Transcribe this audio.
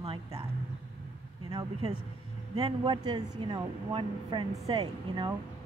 Like that, you know, because then what does, you know, one friend say, you know?